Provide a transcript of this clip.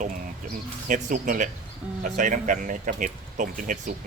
ต้มจนเห็ดสุกนั่นแหละเอาใส่น้ำกันในกับเห็ดต้มจนเห็ดสุก